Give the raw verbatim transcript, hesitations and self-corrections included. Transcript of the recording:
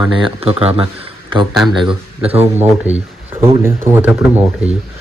અને અપલોડ કરવામાં થોડોક ટાઈમ લાગ્યો, એટલે થોડું મોડું થઈ ગયું, થોડુંક ને થોડું વધારે પડતું મોડું થઈ ગયું.